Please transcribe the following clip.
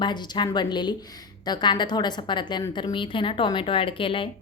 भाजी छान बनलेली. तर कांदा थोडासा परतल्यानंतर मी इथे ना टोमॅटो ॲड केला आहे.